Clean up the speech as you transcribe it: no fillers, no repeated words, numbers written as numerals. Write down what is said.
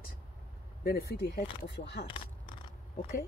Benefit the health of your heart. Okay?